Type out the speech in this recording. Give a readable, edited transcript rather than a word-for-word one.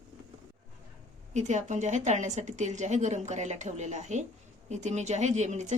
इथे आपण जे आहे तळण्यासाठी तेल जे आहे गरम करायला ठेवलेलं आहे. इथे मी जे आहे जेमिनीचं.